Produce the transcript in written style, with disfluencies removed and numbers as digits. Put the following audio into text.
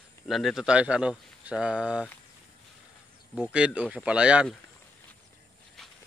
Nandito tayo sa ano, sa bukid o sa palayan.